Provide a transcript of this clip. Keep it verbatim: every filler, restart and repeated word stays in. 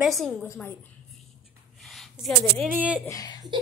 Messing with my. This guy's an idiot.